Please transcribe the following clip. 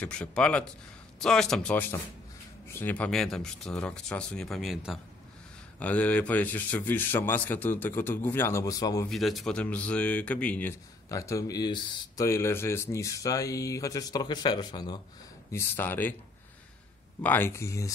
Się przepalać. Coś tam, coś tam. Już nie pamiętam, już to rok czasu nie pamiętam. Ale powiedzieć, jeszcze wyższa maska to tylko to gówniano, bo słabo widać potem z kabinie. Tak to jest tyle, że jest niższa i chociaż trochę szersza, no, niż stary. Bajki jest.